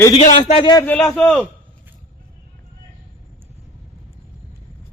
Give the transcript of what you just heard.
এইদিকে রাস্তা আছে, চলে আসো।